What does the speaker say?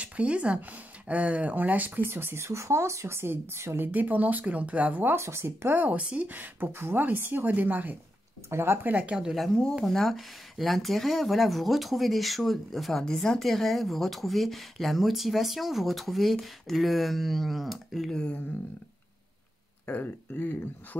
Prise. On lâche prise sur ses souffrances, sur les dépendances que l'on peut avoir, sur ses peurs aussi, pour pouvoir ici redémarrer. Alors après la carte de l'amour, on a l'intérêt, voilà, vous retrouvez des choses, enfin des intérêts, vous retrouvez la motivation, vous retrouvez